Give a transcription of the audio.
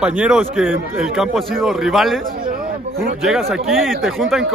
Compañeros que en el campo han sido rivales, llegas aquí y te juntan.